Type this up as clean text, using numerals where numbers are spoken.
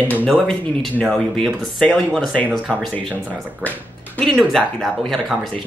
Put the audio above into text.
And you'll know everything you need to know. You'll be able to say all you want to say in those conversations. And I was like, great. We didn't do exactly that, but we had a conversation.